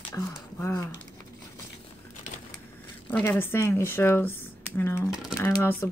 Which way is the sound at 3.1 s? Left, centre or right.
Centre.